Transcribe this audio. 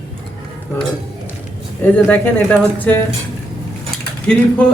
তো এই যে দেখেন, এটা হচ্ছে 3